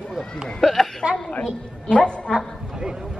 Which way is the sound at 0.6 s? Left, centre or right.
Centre.